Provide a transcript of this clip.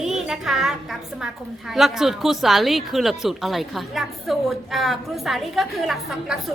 นะคะกับสมาคมไทย หลักสูตรครูสาลี่คือหลักสูตรอะไรคะ หลักสูตรครูสาลี่ก็คือหลักสูตร